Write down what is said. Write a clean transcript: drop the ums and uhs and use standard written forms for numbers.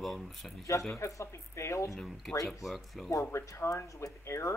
Bauen wahrscheinlich, oder? Just Because something fails, In einem GitHub breaks, Workflow. Or returns with error.